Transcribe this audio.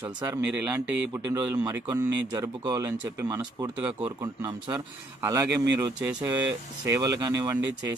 Sir మీరు ఇలాంటి పుట్టినరోజులు మరికొన్ని జరుపుకోవాలని చెప్పి మనస్ఫూర్తిగా కోరుకుంటున్నాం సార్. అలాగే మీరు చేసే సేవలు కానివ్వండి, చేసే